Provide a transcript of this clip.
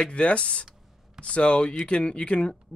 Like this. So you can